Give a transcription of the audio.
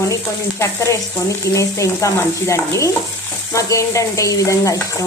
కొంచెం చక్కెర వేసుకొని తినేస్తే ఇంకా మంచిదండి. మాకేంటంటే ఈ విధంగా ఇష్టం.